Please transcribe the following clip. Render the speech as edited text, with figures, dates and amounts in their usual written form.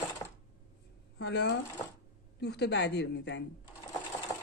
حالا دوخت بعدی رو می‌زنیم.